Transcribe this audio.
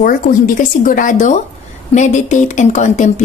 Kung hindi ka sigurado, meditate and contemplate.